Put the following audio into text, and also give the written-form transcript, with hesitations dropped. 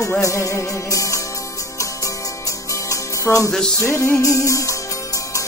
Away from the city.